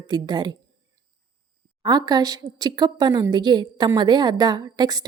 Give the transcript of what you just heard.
ಆಕಾಶ್ ಚಿಕ್ಕಪ್ಪನೊಂದಿಗೆ ತಮ್ಮದೇ ಆದ.